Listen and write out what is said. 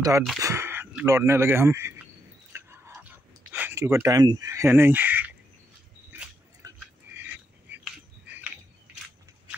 आज लौटने लगे हम क्योंकि टाइम है नहीं।